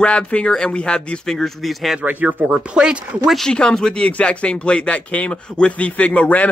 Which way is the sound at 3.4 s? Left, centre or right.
Centre.